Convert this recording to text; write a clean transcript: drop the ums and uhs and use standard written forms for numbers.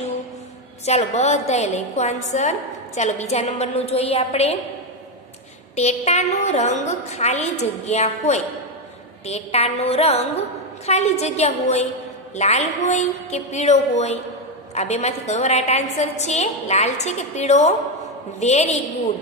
ચાલો, બધાએ લખ્યો આન્સર. ચાલો, બીજા નંબરનું જોઈએ આપણે. ટેટાનો રંગ ખાલી જગ્યા હોય. ટેટાનો રંગ ખાલી જગ્યા હોય. લાલ હોય કે પીળો હોય? આ બેમાંથી કયો રાઈટ આન્સર છે? લાલ છે કે પીળો? Very good.